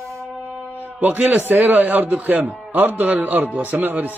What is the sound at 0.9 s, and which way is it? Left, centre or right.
Speech, right.